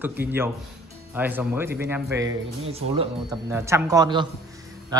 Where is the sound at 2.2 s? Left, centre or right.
Right.